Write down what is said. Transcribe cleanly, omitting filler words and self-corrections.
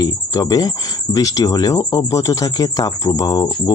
তবে বৃষ্টি হলেও অব্যাহত থাকে তাপপ্রবাহ।